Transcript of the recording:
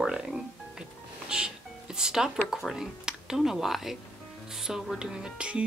Recording. It stopped recording. Don't know why. So we're doing a